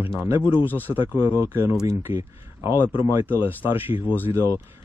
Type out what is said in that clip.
Možná nebudou zase takové velké novinky, ale pro majitele starších vozidel.